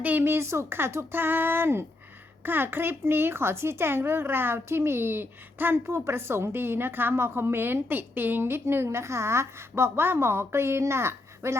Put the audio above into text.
ดีมีสุขค่ะทุกท่าน ค่ะคลิปนี้ขอชี้แจงเรื่องราวที่มีท่านผู้ประสงค์ดีนะคะมาคอมเมนต์ติติงนิดนึงนะคะ บอกว่าหมอกรีนน่ะเวลา